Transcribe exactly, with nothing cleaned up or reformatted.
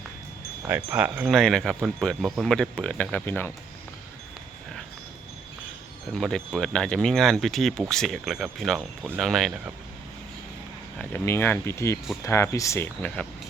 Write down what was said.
ไหว้พระข้างในนะครับเพิ่นเปิดบ่เพิ่นบ่ได้เปิดนะครับ พี่น้อง เพิ่นบ่ได้เปิดน่าจะมีงานพิธีปลุกเสกแหละครับ พี่น้องผลข้างในนะครับ อาจจะมีงานพิธีพุทธาภิเษกนะครับ